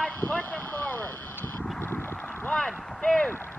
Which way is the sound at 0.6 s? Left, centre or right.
Left.